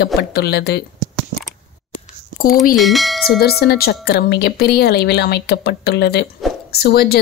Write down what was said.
அமைக்கப்பட்டுள்ளது. கோவிலில் சுதர்சன சக்கரம் மிகப்பெரிய அளவில் அமைக்கப்பட்டுள்ளது. சுவஜ.